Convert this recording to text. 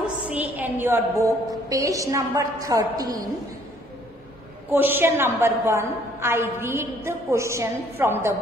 See in your book, page number 13, question number 1. I read the question from the